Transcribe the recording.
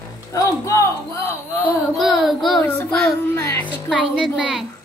Oh, go, go, go, go, go, It's the final match. Final match.